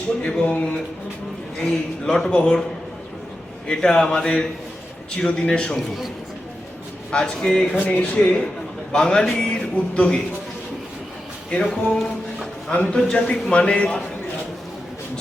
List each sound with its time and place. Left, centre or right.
0.2 s speech: left
1.5 s speech: centre
3.7 s speech: centre
7.1 s speech: centre
7.9 s speech: left
8.9 s speech: centre
11.6 s speech: centre
12.7 s speech: left